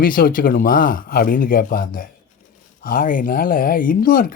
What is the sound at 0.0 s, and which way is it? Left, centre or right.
Speech, left.